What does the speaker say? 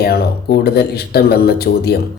കൂടുതൽ ഇഷ്ടമെന്ന ചോദ്യം.